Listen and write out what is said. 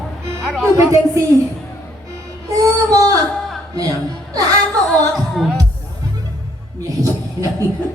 คือเป็นจังสี่ เออบ่ ไม่หยัง ละอ่านบ่ออก เมียนั่น